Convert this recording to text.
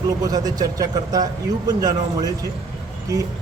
લોકો સાથે ચર્ચા કરતા એવું પણ જાણવા મળ્યું છે કે.